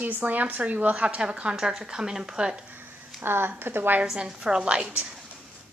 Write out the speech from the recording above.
These lamps, or you will have to have a contractor come in and put the wires in for a light.